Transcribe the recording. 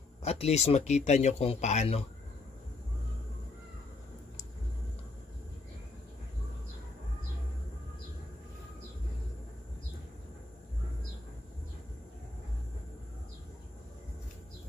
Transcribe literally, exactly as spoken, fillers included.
At least makita nyo kung paano.